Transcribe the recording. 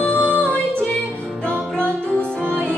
Доброту.